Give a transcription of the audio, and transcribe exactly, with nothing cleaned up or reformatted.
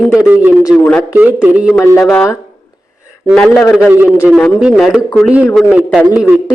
முடிந்தது என்று உனக்கே தெரியுமல்லவா? நல்லவர்கள் என்று நம்பி நடுக்குழியில் உன்னை தள்ளிவிட்டு.